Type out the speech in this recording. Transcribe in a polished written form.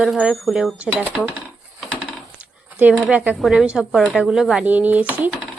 সুন্দরভাবে ফুলে উঠছে দেখো। তো এভাবে এক এক করে আমি সব পরোটাগুলো বানিয়ে নিয়েছি।